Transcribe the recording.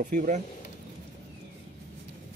Fibra.